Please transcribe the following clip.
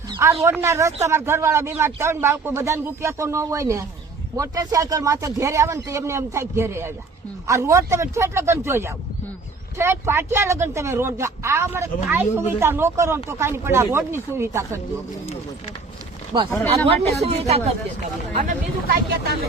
આ રોડના રસ્તા, મારા ઘરવાળા બીમાર, ત્રણ બાળકો, બધાને રૂપિયા તો ન હોય ને. મોટરસાયકલ માથે ઘેરે આવે ને તો એમને એમ થાય કે ઘેરે આવ્યા. આ રોડ તમે ઠેઠ લગન જોઈ આવો, ઠેઠ પાટિયા લગન તમે રોડ. આ અમારે કાંઈ સુવિધા ન કરો ને તો કાંઈ નહીં, પણ આ રોડની સુવિધા કરી દો બસ. આ રોડની સુવિધા કરી દો તમે, અમે બીજું કાંઈ કહેતા નથી.